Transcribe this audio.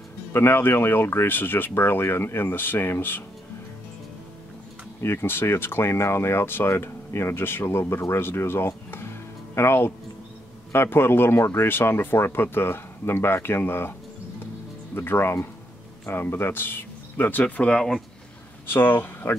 But now the only old grease is just barely in the seams. You can see it's clean now on the outside, just a little bit of residue is all. And I put a little more grease on before I put them back in the drum. But that's it for that one. So I